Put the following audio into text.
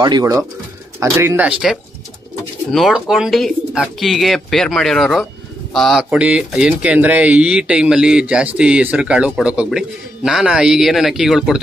ಬಾಡಿಗಳು. ಅದರಿಂದ ಅಷ್ಟೇ ನೋಡ್ಕೊಂಡು ಅಕ್ಕಿಗೆ ಪೇರ್ ಮಾಡಿರೋರು ಕೊಡಿ. ಏನಕ್ಕೆ ಅಂದರೆ ಈ ಟೈಮಲ್ಲಿ ಜಾಸ್ತಿ ಹೆಸರು ಕಾಳು ಕೊಡೋಕೆ ಹೋಗ್ಬಿಡಿ. ನಾನು ಈಗ ಏನೇನು ಅಕ್ಕಿಗಳು ಕೊಡ್ತೀನಿ.